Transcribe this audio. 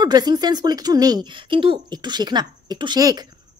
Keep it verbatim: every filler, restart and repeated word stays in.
Dressing sense বলে কিছু নেই, কিন্তু একটু শেখ না, একটু শেখ।